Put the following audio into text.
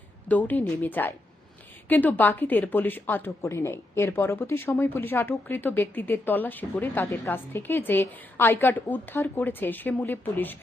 দৌড়ে নেমে যায়, কিন্তু বাকিদের পুলিশ আটক করে নেয়। এর পরবর্তী সময় পুলিশ আটককৃত ব্যক্তিদের তল্লাশি করে তাদের কাছ থেকে যে I card উদ্ধার করেছে সে মূল্যে পুলিশ।